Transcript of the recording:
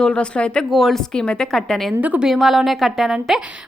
జ్యువెలర్స్లో అయితే gold scheme అయితే కట్టాను. ఎందుకు భీమాలోనే కట్టానంటే